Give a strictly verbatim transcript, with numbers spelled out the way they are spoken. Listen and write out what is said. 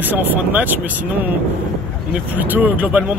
C'est en fin de match, mais sinon on est plutôt globalement.